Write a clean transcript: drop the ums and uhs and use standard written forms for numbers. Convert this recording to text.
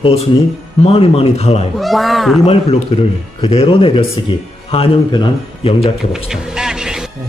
어순이 많이 많이 달라요. 우리말 블록들을 그대로 내려쓰기 한영 변환 영작해봅시다.